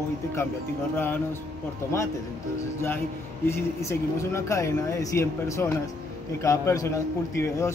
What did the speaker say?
Y te cambio a ti los rábanos por tomates. Entonces ya y seguimos una cadena de 100 personas, que cada persona cultive dos.